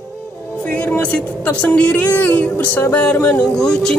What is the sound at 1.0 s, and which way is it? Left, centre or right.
Speech, left.